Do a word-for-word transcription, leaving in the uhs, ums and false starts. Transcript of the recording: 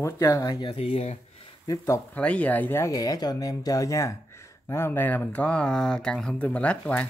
Hết trơn rồi, giờ thì tiếp tục lấy về giá rẻ cho anh em chơi nha. Đó, hôm nay là mình có cần thông tin mà lết các bạn.